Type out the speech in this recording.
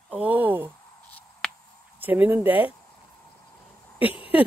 오, 재밌는데?